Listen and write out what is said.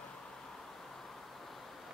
(no speech)